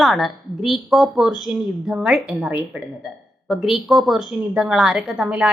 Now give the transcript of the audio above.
ആണ് Graeco Persian യുദ്ധങ്ങൾ എന്നറിയപ്പെടുന്നത്. അപ്പോൾ ഗ്രീക്കോ പേർഷ്യൻ യുദ്ധങ്ങൾ ആരൊക്കെ തമ്മിലായിരുന്നു?